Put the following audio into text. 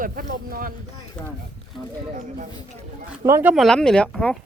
ปิดพัดลมนอน นอนกับหมอลำนี่แหล้วเฮา